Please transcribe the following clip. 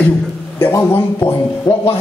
哎呦，that one 1 point, one.